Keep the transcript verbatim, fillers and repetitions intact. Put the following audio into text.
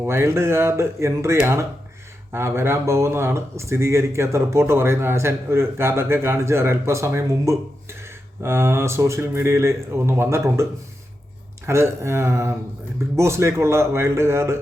Wild card entry ആണ് ആ, വരാൻ പോകുന്നതാണ് സ്ഥിരീകരിക്കാത്ത റിപ്പോർട്ട് പറയുന്നത്. ആശാൻ ഒരു കാർഡൊക്കെ കാണിച്ച് ഒരല്പസമയം മുമ്പ് സോഷ്യൽ മീഡിയയിൽ ഒന്ന് വന്നിട്ടുണ്ട്. അത് ബിഗ് ബോസിലേക്കുള്ള വൈൽഡ് കാർഡ്.